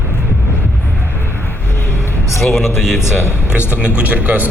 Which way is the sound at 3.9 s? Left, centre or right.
Right.